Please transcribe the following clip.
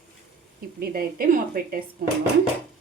ఇప్పుడు ఇదైతే మూత పెట్టేసుకుందాం.